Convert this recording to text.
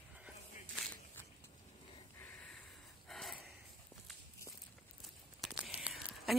Они